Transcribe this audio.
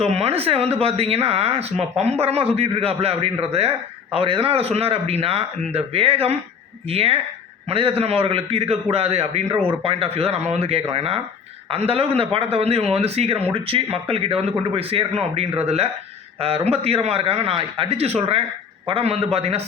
So மனுஷன் வந்து பார்த்தீங்கன்னா சும்மா பம்பரமாக சுற்றிட்டு இருக்காப்புல அப்படின்றத அவர் எதனால் சொன்னார் அப்படின்னா, இந்த வேகம் ஏன் மணிரத்னம் அவர்களுக்கு இருக்கக்கூடாது அப்படின்ற ஒரு point of view தான் நம்ம வந்து கேட்குறோம். ஏன்னா அந்த அளவுக்கு இந்த படத்தை வந்து இவங்க வந்து சீக்கிரம் முடித்து மக்கள்கிட்ட வந்து கொண்டு போய் சேர்க்கணும் அப்படின்றதுல ரொம்ப தீவிரமாக இருக்காங்க. நான் அடித்து சொல்கிறேன், படம் வந்து பார்த்தீங்கன்னா.